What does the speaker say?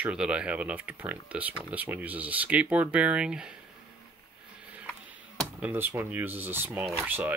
Sure that I have enough to print this one. This one uses a skateboard bearing, and this one uses a smaller size.